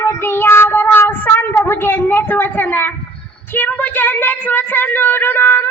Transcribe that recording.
Dünyaları alsan da bu cennet vatanı. Kim bu cennet vatanı uğruna?